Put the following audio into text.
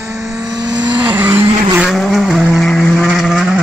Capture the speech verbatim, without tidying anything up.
(no speech)